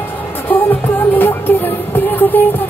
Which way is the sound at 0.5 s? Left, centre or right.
Left.